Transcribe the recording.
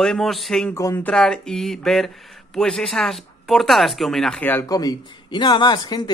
Podemos encontrar y ver pues esas portadas que homenajea al cómic. Y nada más, gente.